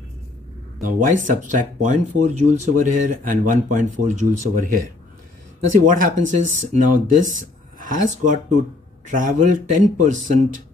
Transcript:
Now why subtract 0.4 joules over here and 1.4 joules over here? Now see what happens is, now this has got to travel 10%